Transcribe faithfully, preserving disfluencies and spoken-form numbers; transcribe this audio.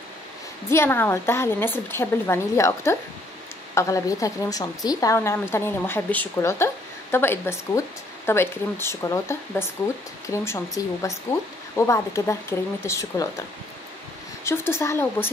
دي أنا عملتها للناس اللي بتحب الفانيليا أكتر، اغلبيتها كريم شانتيه. تعالوا نعمل تانية لمحبي الشوكولاتة. طبقه بسكوت، طبقه كريمة الشوكولاتة، بسكوت، كريم شانتيه وبسكوت، وبعد كده كريمة الشوكولاتة. شفتوا سهلة وبسيطة.